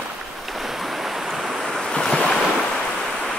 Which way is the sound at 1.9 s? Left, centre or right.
Centre.